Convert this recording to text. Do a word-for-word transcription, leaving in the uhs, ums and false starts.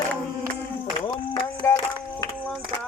ఓం మంగళం.